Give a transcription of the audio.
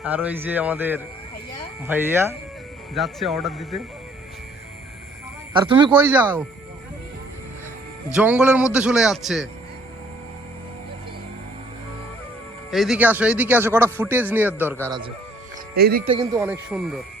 আর ওই যে আমাদের ভাইয়া যাচ্ছে অর্ডার দিতে। আর তুমি কই যাও? জঙ্গলের মধ্যে চলে যাচ্ছে। এইদিকে আসো, এইদিকে আসো, কটা ফুটেজ নেওয়ার দরকার আছে। এই দিকটা কিন্তু অনেক সুন্দর।